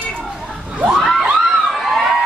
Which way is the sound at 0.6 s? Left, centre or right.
Right.